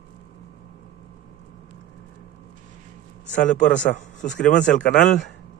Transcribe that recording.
Sale pues, raza. Suscríbanse al canal.